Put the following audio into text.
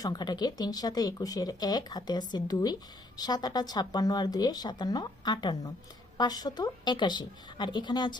সংখ্যাটাকে 3 7 21-এর 1, হাতে আছে 2, 7 8 56 আর 2 57 58, 581। আর এখানে আছে।